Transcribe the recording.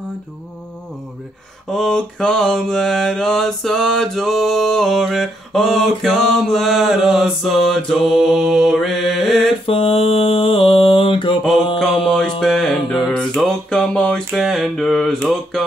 Adore it. Oh, come, let us adore it. Oh, come, let us adore it. Funko Pops. Oh, come, all you spenders. Oh, come, all you spenders. Oh, come.